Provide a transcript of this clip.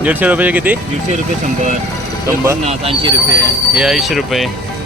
150 रुपये किती? 150 रुपये 100. 100. 50, 80 रुपये. हे 80 रुपये.